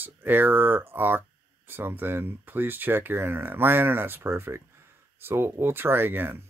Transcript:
Error, something. Please check your internet. My internet's perfect. So we'll try again.